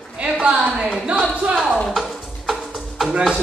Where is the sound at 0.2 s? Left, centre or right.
Right.